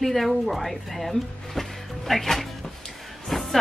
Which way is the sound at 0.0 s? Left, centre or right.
Centre.